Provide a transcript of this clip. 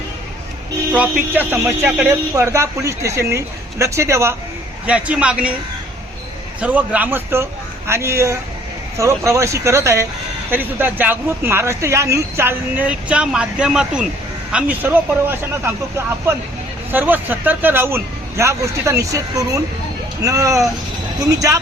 ट्रॉफिकच्या समस्याकडे Padgha police स्टेशननी लक्ष द्यावा याची मागणी सर्व ग्रामस्थ आणि सर्व प्रवासी करत आहे. तरीसुद्धा जागृत महाराष्ट्र या न्यूज चॅनेलच्या माध्यमातून आम्ही सर्व प्रवाशांना सांगतो की आपण सर्व सतर्क राहून ह्या गोष्टीचा निषेध करून तुम्ही ज्या.